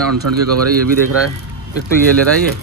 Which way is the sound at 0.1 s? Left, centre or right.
Right.